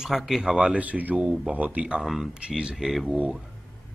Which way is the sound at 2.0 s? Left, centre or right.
Centre.